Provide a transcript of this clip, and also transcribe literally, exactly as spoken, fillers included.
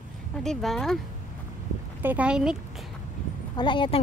O, diba? Tahimik. Wala yatang.